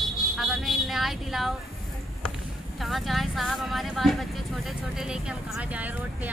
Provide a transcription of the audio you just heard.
अब हमें न्याय दिलाओ। कहाँ जाएं साहब, हमारे बाल बच्चे छोटे छोटे लेके हम कहाँ जाएं, रोड पे।